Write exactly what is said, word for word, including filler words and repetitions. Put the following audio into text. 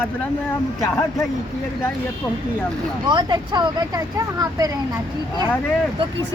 मात्रा में हम चाहत है कि एक दाई ये पहुंची हम। बहुत अच्छा होगा चाचा वहाँ पे रहना, ठीक है? अरे। तो किसी।